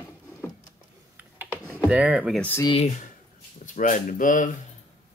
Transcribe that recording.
There, we can see what's riding above.